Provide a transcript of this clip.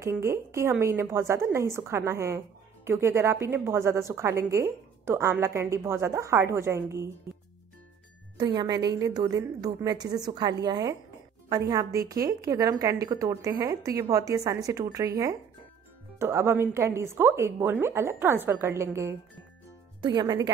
रखेंगे कि हमें इन्हें बहुत ज़्यादा नहीं सुखाना है, क्योंकि अगर आप इन्हें बहुत ज़्यादा सुखा लेंगे तो आंवला कैंडी बहुत ज़्यादा हार्ड हो जाएंगी। तो यहाँ मैंने इन्हें 2 दिन धूप में अच्छे से सुखा लिया है और यहाँ आप देखिए कि अगर हम कैंडी को तोड़ते हैं तो ये बहुत ही आसानी से टूट रही है। तो अब हम इन कैंडीज़ को एक बोल में अलग ट्रांसफ़र कर लेंगे। तो यहाँ मैंने